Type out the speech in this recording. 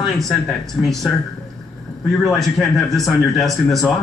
Client sent that to me, sir. Well, you realize you can't have this on your desk in this office.